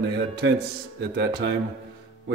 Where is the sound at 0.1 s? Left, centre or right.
Right.